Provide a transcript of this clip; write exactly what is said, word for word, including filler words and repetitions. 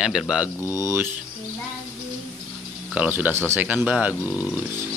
Biar bagus. Biar bagus. Kalau sudah selesai kan bagus.